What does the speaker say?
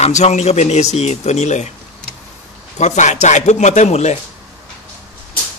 3ช่องนี้ก็เป็น AC ตัวนี้เลย พอจ่ายปุ๊บมอเตอร์หมุนเลย